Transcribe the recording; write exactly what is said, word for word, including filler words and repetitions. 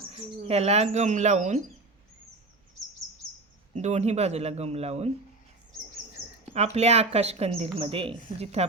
ह्याला गम लावून, दोन्ही बाजूला गम लावून आपल्या आकाशकंदीलमध्ये जिथं.